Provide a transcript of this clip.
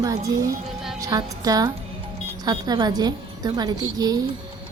বাজে 7টা বাজে। তো বাড়িতে গিয়েই।